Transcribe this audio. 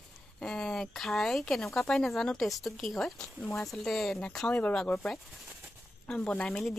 খাই কেনেকুৱা পাই নাজানো, টেষ্টটো কি হয়। মই আচলতে নাখাওঁৱেই বাৰু আগৰ পৰাই, বনাই মেলি।